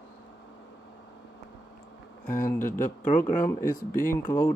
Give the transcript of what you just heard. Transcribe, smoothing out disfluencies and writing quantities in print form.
And the program is being loaded.